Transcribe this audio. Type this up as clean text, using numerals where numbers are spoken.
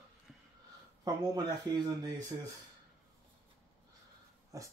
From all my nephews and nieces. That's